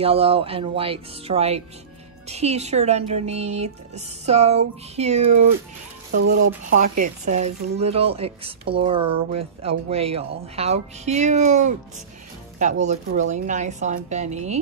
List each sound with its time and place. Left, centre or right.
0.0 s speech: centre
6.1 s speech: right
7.2 s speech: right
12.8 s speech: right